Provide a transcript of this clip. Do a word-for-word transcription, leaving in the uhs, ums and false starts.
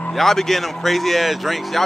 Y'all be getting them crazy ass drinks. Y'all.